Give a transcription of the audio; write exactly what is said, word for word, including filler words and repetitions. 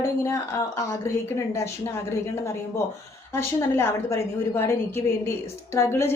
ഇങ്ങനെ ആഗ്രഹിക്കുന്നുണ്ട്, അശ്വിൻ ആഗ്രഹിക്കുന്നുണ്ടെന്ന് അറിയുമ്പോൾ അശ്വിൻ തന്നെ ലാവണ്യത്ത് പറയും, നീ ഒരുപാട് എനിക്ക് വേണ്ടി സ്ട്രഗിൾ.